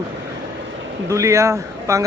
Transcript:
দুলিয়া।